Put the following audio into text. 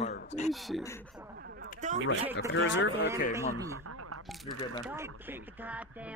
Shit. Right, okay. Your reserve? Okay, Mom. You're good then. Don't kick the goddamn.